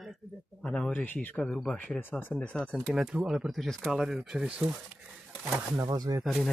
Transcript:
A nahoře šířka zhruba 60-70 cm, ale protože skála jde do převisu a navazuje tady na